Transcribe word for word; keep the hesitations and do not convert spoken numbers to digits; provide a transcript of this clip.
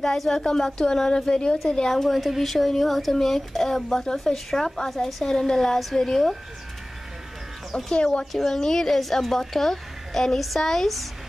Guys, welcome back to another video. Today I'm going to be showing you how to make a bottle fish trap, as I said in the last video. Okay, what you will need is a bottle, any size.